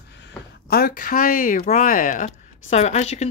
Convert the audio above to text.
Okay, right. So as you can